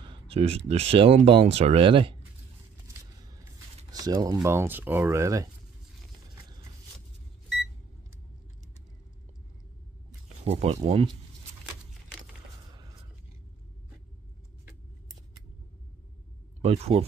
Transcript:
So there's cell imbalance already. Cell imbalance already. 4.1. About 4.